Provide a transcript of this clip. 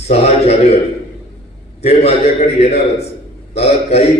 6 जानेवारी ते माझ्याकडे येणारच. दादा, काही.